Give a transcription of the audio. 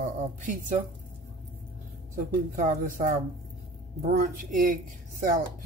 A pizza. So we can call this our brunch egg salad.